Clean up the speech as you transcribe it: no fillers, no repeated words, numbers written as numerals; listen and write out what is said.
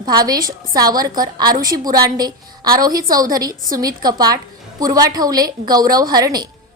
भावेश सावरकर, आरुषी बुरांडे, आरोही चौधरी, सुमित कपाट, पूर्वा ठवले, गौरव हरणे.